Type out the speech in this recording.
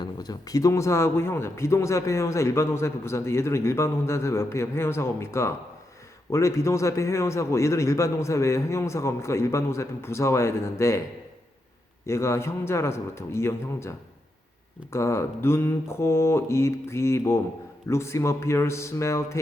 거죠. be동사하고 형용사. be동사 앞에 형용사, 일반 동사 앞에 부사인데 얘들은 일반 동사 옆에 형용사가 옵니까? 원래 be동사 앞에 형용사고 얘들은 일반 동사 왜 형용사가 옵니까? 일반 동사 앞에 부사 와야 되는데 얘가 형자라서 그렇다고. 이형 형자. 그러니까 눈, 코, 입, 귀, 몸, look, seem, appear, smell,